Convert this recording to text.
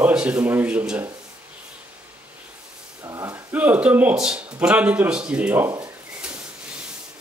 Jestli to mám už dobře. Tak. Jo, to je moc. Pořádně to roztírej, jo?